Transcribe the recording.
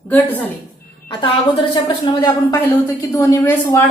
घट झाली. आता अगोदरच्या प्रश्नामध्ये आपण पाहिलं होतं की दोन्ही वेळेस वाढ.